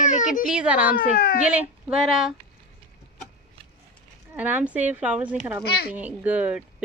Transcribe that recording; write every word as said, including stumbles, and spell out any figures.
लेकिन प्लीज़ आराम से ये लें वरा, आराम से, फ्लावर्स नहीं ख़राब होने चाहिए। गुड।